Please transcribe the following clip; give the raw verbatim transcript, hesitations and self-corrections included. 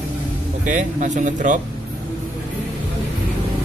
Oke, langsung ngedrop.